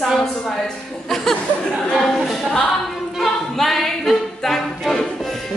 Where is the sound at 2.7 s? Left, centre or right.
Centre.